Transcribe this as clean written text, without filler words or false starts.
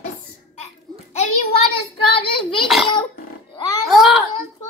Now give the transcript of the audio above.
If you want to start this video,